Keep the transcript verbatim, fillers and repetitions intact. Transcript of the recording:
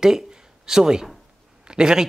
Sauvées. Les vérités.